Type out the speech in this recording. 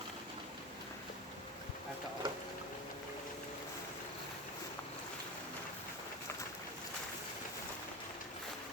Ito.